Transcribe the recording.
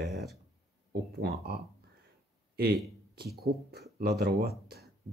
Au point A et qui coupe la droite.